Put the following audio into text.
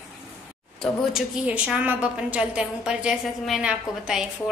तो अब हो चुकी है शाम, अब अपन चलते हैं ऊपर। जैसा कि मैंने आपको बताया।